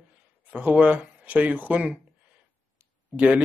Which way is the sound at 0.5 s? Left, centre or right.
Right.